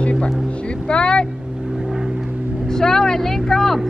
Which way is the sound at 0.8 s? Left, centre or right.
Left.